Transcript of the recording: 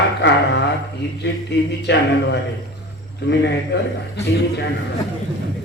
काळात ही जे TV चॅनलवाले, तुम्ही नाही तर TV channel.